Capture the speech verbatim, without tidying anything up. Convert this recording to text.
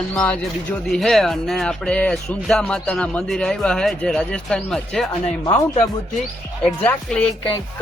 આજે બીજો દી હે અને આપણે સુંધા માતાના મંદિરે આવ્યા હે, જે રાજસ્થાનમાં જ છે અને માઉન્ટ આબુથી એક્ઝેક્ટલી કંઈક.